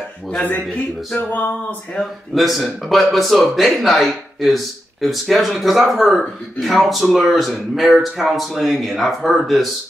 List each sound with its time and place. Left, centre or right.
1.1 s music: left
2.3 s speech: centre